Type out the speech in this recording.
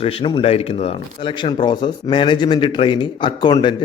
ഉണ്ടായിരിക്കുന്നതാണ്. Selection process: management trainee, accountant.